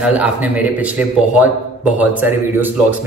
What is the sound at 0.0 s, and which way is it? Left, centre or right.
A man's voice, centre.